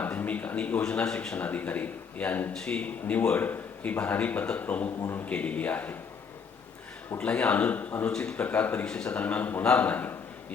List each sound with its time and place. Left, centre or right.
0.0 s speech: left; by 1.4 s centre
1.4 s speech: left
2.5 s a man's voice: centre
2.8 s a man's voice: left
7.2 s a man's voice: left